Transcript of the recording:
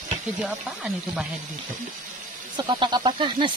Keju apaan itu bahed gitu? Sekotak apakah nasi?